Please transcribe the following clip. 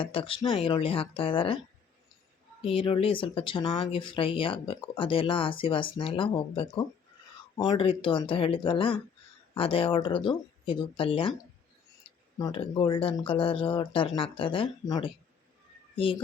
ಆದ ತಕ್ಷಣ ಈರುಳ್ಳಿ ಹಾಕ್ತಾಯಿದ್ದಾರೆ. ಈರುಳ್ಳಿ ಸ್ವಲ್ಪ ಚೆನ್ನಾಗಿ ಫ್ರೈ ಆಗಬೇಕು, ಅದೆಲ್ಲ ಹಸಿ ವಾಸನೆ ಎಲ್ಲ ಹೋಗಬೇಕು. ಆರ್ಡ್ರ್ ಇತ್ತು ಅಂತ ಹೇಳಿದ್ವಲ್ಲ, ಅದೇ ಆರ್ಡ್ರದು ಇದು ಪಲ್ಯ. ನೋಡಿರಿ, golden colour turn ಆಗ್ತಾಯಿದೆ ನೋಡಿ ಈಗ.